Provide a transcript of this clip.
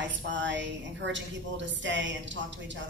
By encouraging people to stay and to talk to each other.